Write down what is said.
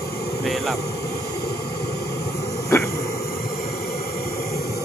Relap.